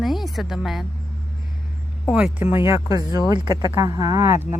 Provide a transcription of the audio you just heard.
Нися до мене. Ой, ти моя козулька така гарна.